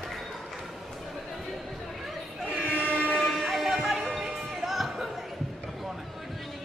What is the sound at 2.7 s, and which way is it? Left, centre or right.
Train, left.